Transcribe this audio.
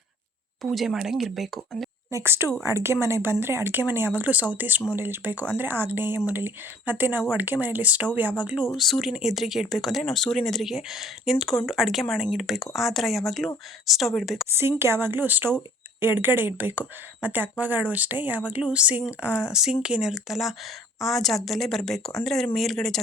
ಪೂಜೆ ಮಾಡೋಂಗಿರಬೇಕು. ಅಂದರೆ ನೆಕ್ಸ್ಟು ಅಡುಗೆ ಮನೆಗೆ ಬಂದರೆ, ಅಡುಗೆ ಮನೆ ಯಾವಾಗಲೂ ಸೌತ್ ಈಸ್ಟ್ ಮೂಲೆಯಲ್ಲಿರಬೇಕು, ಅಂದರೆ ಆಗ್ನೇಯ ಮೂಲೆಯಲ್ಲಿ. ಮತ್ತು ನಾವು ಅಡುಗೆ ಮನೆಯಲ್ಲಿ ಸ್ಟವ್ ಯಾವಾಗಲೂ ಸೂರ್ಯನ ಎದುರಿಗೆ ಇಡಬೇಕು. ಅಂದರೆ ನಾವು ಸೂರ್ಯನ ಎದುರಿಗೆ ನಿಂತ್ಕೊಂಡು ಅಡುಗೆ ಮಾಡೋಂಗಿರಬೇಕು. ಆ ಥರ ಯಾವಾಗಲೂ ಸ್ಟವ್ ಇಡಬೇಕು. ಸಿಂಕ್ ಯಾವಾಗಲೂ ಸ್ಟವ್ ಎಡಗಡೆ ಇಡಬೇಕು. ಮತ್ತು ಅಕ್ವಾಗಾರ್ಡು ಅಷ್ಟೇ, ಯಾವಾಗಲೂ ಸಿಂಕ್ ಏನಿರುತ್ತಲ್ಲ ಆ ಜಾಗದಲ್ಲೇ ಬರಬೇಕು. ಅಂದರೆ ಅದ್ರ ಮೇಲ್ಗಡೆ ಜಾಗ.